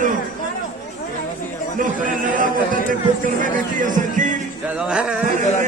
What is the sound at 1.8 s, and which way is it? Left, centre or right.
A man's voice, right.